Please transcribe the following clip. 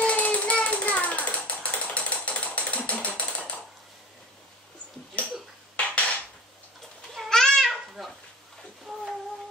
Look.